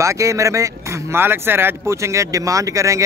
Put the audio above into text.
बाकी मेरे में मालिक से रेट पूछेंगे, डिमांड करेंगे।